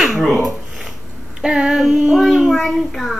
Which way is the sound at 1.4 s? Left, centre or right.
Centre.